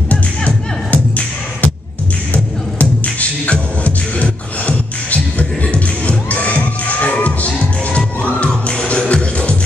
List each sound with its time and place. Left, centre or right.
0.1 s music: left
3.8 s beatboxing: left
9.1 s music: left